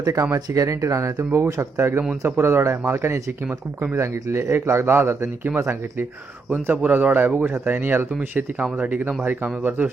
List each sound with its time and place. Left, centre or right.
0.1 s speech: right
2.2 s speech: right
6.5 s speech: right